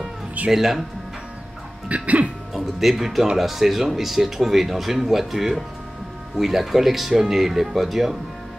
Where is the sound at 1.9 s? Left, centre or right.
Right.